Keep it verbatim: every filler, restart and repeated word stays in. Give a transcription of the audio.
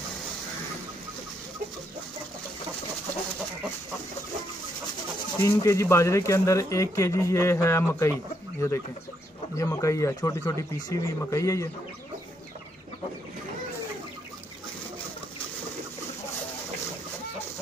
तीन के जी बाजरे के अंदर एक के जी ये है मकई। ये देखें, ये मकई है, छोटी छोटी पीसी हुई मकई है ये।